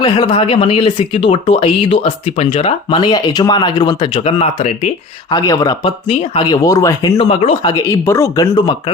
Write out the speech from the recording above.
ಹೇಳಿದ ಹಾಗೆ ಮನೆಯಲ್ಲಿ ಸಿಕ್ಕಿದ್ದು ಒಟ್ಟು 5 ಅಸ್ಥಿಪಂಜರ. ಮನೆಯ ಯಜಮಾನ ಆಗಿರುವಂತಹ ಜಗನ್ನಾಥ ರೆಡ್ಡಿ, ಹಾಗೆ ಅವರ ಪತ್ನಿ, ಹಾಗೆ ಓರ್ವ ಹೆಣ್ಣು ಮಗಳು, ಹಾಗೆ ಇಬ್ಬರು ಗಂಡು ಮಕ್ಕಳ.